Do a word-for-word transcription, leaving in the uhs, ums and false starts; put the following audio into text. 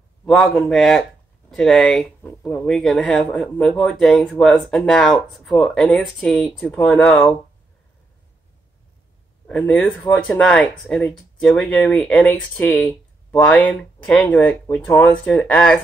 Welcome back. Today, well, we're gonna have multiple things was announced for N X T two point oh. And news for tonight in the W W E N X T, Brian Kendrick returns to action.